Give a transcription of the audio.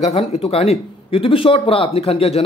Khan etu karne etu bi short para apni khan ke janai.